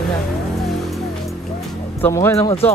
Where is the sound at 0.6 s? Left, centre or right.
Centre.